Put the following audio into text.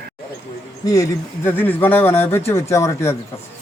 নিয়ে যে জিনিস বানায় বানায় বেচে বেচে আমার টিয়া দিতেছে।